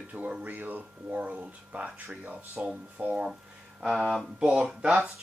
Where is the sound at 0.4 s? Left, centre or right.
Right.